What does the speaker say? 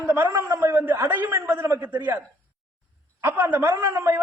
அந்த மரணம் நம்மை வந்து அடையும் என்பது நமக்கு தெரியாது. அப்ப அந்த மரணம் நம்மை